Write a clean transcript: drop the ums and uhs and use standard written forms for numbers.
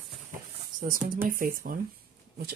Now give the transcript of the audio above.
So this one's my faith one, which